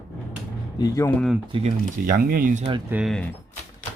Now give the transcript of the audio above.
이 경우는 대개는 이제 양면 인쇄할 때.